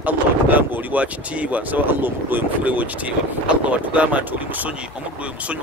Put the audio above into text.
Allah watugamba oli wa kitiibwa, nsaba Allah omuddu oyo mufuulewo ekitiibwa. Allah watugamba nti oli musonyi, omuddu oyo musonyi.